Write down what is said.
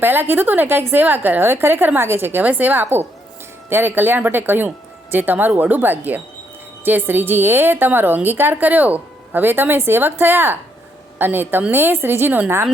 પહેલાં કીધું હતું ને કંઈક સેવા કર, હવે ખરેખર માગે છે કે હવે સેવા આપો. ત્યારે કલ્યાણ ભટ્ટે કહ્યું, જે તમારું અડુભાગ્ય, જે શ્રીજીએ તમારો અંગીકાર કર્યો, હવે તમે સેવક થયા અને તમને શ્રીજીનું નામ.